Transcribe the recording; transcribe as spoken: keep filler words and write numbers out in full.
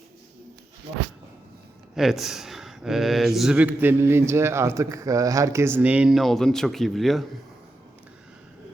Evet, e, zübük denilince artık e, herkes neyin ne olduğunu çok iyi biliyor.